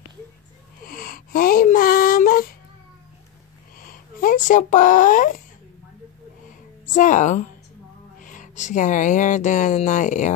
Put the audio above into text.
Hey, Mama. Hey, boy. So, she got her hair done tonight, y'all.